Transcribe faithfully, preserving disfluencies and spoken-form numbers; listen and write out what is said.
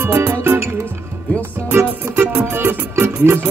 Popó diz, meu samba se faz. E